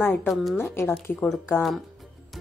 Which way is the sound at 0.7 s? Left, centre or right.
Left.